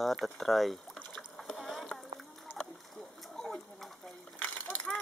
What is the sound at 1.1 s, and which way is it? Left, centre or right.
Boat, centre.